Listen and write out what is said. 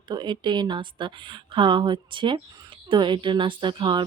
তো এটাই নাস্তা খাওয়া হচ্ছে। তো এটা নাস্তা খাওয়ার।